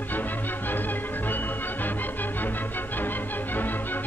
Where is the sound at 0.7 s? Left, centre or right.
Left.